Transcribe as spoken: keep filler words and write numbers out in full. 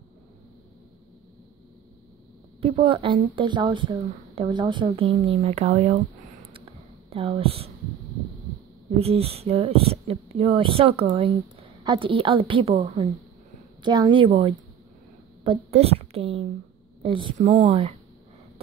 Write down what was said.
People, and there's also, there was also a game named Agar dot i o that was, which is your, your circle and had to eat other people and get on leaderboard. But this game is more.